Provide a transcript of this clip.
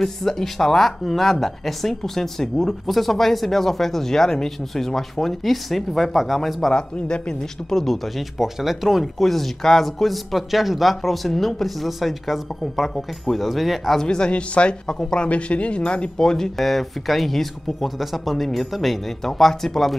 Precisa instalar nada, é 100% seguro. Você só vai receber as ofertas diariamente no seu smartphone e sempre vai pagar mais barato, independente do produto. A gente posta eletrônico, coisas de casa, coisas para te ajudar, para você não precisar sair de casa para comprar qualquer coisa. Às vezes a gente sai para comprar uma besteirinha de nada e pode ficar em risco por conta dessa pandemia também, né? Então participa lá do